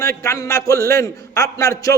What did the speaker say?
কান্না করলেন, আপনার চোখ।